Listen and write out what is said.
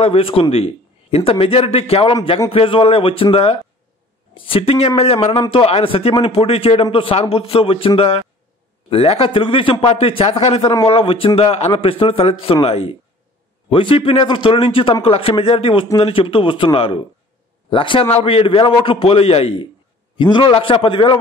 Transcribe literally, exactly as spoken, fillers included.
వేసుకుంది. ఇంత మెజారిటీ కేవలం జగన్ క్రేజ్ వల్లే వచ్చిందా? సిట్టింగ్ ఎమ్మెల్యే మరణంతో ఆయన సతీమణి పోటీ చేయడంతో సానుభూతితో వచ్చిందా? లేక తెలుగుదేశం పార్టీ చేతకానితనం వల్ల వచ్చిందా అన్న ప్రశ్నలు తలెత్తుతున్నాయి. వైసీపీ నేతలు తొలి నుంచి తమకు లక్ష మెజారిటీ వస్తుందని చెబుతూ వస్తున్నారు. లక్ష నలభై ఏడు వేల ఓట్లు పోలయ్యాయి. ఇందులో లక్ష పదివేల.